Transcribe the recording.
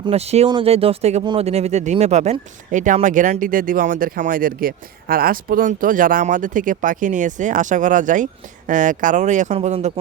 আপনার সেই অনুযায়ী 10 থেকে 15 দিনের ভিতরে ডিমে পাবেন। এটা আমরা গ্যারান্টি দিয়ে দিব আমাদের খামারিদেরকে। আর আজ পর্যন্ত যারা আমাদের থেকে পাখি নিয়েছে, আশা করা যায় কারোরই এখন পর্যন্ত।